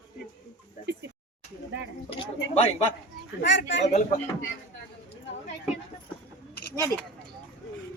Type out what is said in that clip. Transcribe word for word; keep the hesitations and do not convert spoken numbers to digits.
ಬಾ ಹಿಂಗ್ ಬಾ. ಬಾ, ಬೆಳಕ್ ಬಾ. ನಡಿ.